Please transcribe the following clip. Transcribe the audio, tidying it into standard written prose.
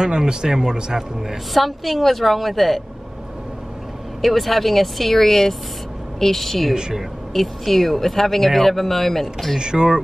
Don't understand what has happened there. Something was wrong with it. It was having a serious issue. Issue. It was having a bit of a moment. Are you sure it